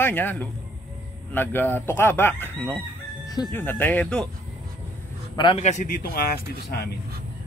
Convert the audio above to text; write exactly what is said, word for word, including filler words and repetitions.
Niya, nag-tukabak, no? Yun, nadedo. Marami kasi ditong ahas dito sa amin.